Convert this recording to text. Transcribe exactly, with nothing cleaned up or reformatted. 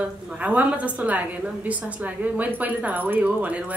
हावामा जस्तो लागेन, विश्वास लाग्यो। मैले पहिले त हावै हो भनेर।